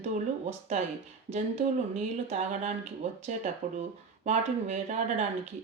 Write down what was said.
జంతువులు వస్తాయి. జంతువులు నీళ్లు తాగడానికి వచ్చేటప్పుడు వాటిని వేటాడడానికి.